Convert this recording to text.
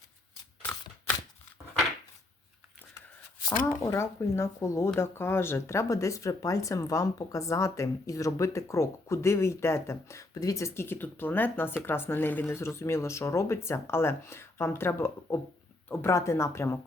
А оракульна колода каже, треба десь вже пальцем вам показати і зробити крок, куди ви йдете. Подивіться, скільки тут планет, нас якраз на небі не зрозуміло, що робиться, але вам треба обрати напрямок.